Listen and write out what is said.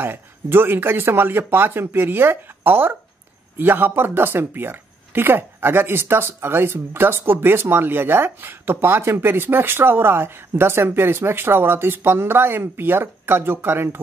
है, जो इनका जैसे मान लीजिए 5 एम्पियर ये और यहां पर 10 एम्पियर, ठीक है। अगर इस 10 को बेस मान लिया जाए तो 5 एम्पियर इसमें एक्स्ट्रा हो रहा है, 10 एम्पियर इसमें एक्स्ट्रा हो रहा है, तो इस 15 एम्पियर का जो करंट।